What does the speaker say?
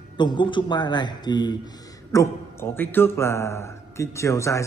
Tùng cúc trúc mai này thì đục có kích thước là cái chiều dài.